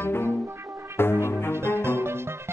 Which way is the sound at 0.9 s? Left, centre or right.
Left.